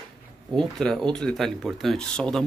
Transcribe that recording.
Outro detalhe importante, solda.